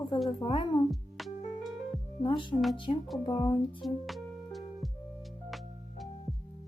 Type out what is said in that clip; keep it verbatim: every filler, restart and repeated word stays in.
Виливаємо нашу начинку Баунті.